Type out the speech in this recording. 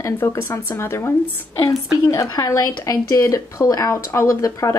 and focus on some other ones. And speaking of highlight, I did pull out all of the products.